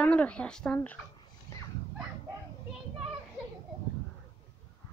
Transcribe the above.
Yaşlanırıq, yaşlanırıq.